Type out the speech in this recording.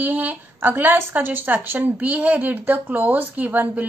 हैं। अगला इसका जो सेक्शन बी है, read the clause given.